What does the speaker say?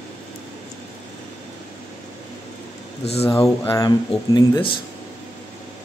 This is how I am opening this.